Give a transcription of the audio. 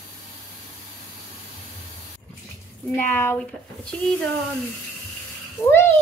Now we put the cheese on. Whee!